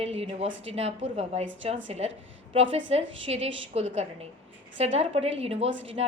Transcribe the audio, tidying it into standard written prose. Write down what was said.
યુનિવર્સિટીના પૂર્વ vice chancellor professor Shirish Kulkarni, Sardar Patel યુનિવર્સિટીના.